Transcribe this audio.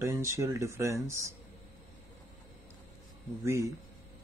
Potential difference V.